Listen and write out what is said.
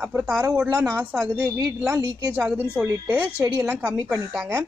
அப்புறம் தர ஓடெலாம் நாசம் ஆகுது, வீடுலாம் லீக்கேஜ் ஆகுதுன்னு சொல்லிட்டு செடியெல்லாம் கம்மி பண்ணிட்டாங்க.